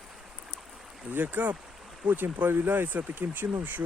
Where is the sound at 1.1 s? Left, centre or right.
Right.